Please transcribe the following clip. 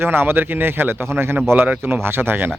যখন আমাদেরকে নিয়ে খেলে তখন এখানে বলার আর কোনো ভাষা থাকে না।